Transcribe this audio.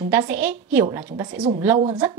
Chúng ta sẽ hiểu là chúng ta sẽ dùng lâu hơn rất.